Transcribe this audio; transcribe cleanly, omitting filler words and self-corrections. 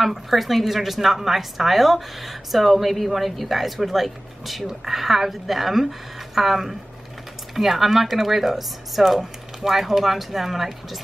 Personally, these are just not my style, so maybe one of you guys would like to have them. Yeah, I'm not gonna wear those, so why hold on to them when I can just